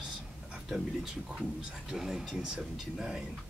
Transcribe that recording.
After military coups until 1979.